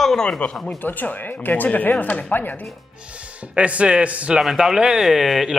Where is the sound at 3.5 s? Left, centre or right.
Centre.